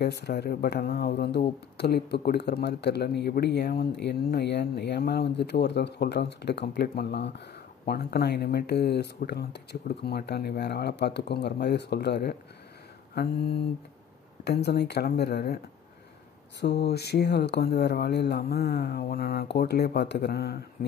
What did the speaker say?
பேசுகிறாரு. பட் ஆனால் அவர் வந்து ஒத்துழைப்பு கொடுக்குற மாதிரி தெரில. நீ எப்படி ஏன் வந்து என்ன ஏன் என் மேலே வந்துட்டு ஒருத்தன் சொல்கிறான்னு சொல்லிட்டு கம்ப்ளீட் பண்ணலாம், உனக்கு நான் இனிமேட்டு சூட்டெல்லாம் தைச்சி கொடுக்க மாட்டேன், நீ வேறு ஆளை பார்த்துக்கோங்கிற மாதிரி சொல்கிறாரு. அண்ட் டென்ஷனாகி கிளம்பிடுறாரு. ஸோ ஷீஹல்க்கு வந்து வேறு வழி இல்லாமல் உன்னை நான் கோர்ட்லேயே பார்த்துக்கிறேன், நீ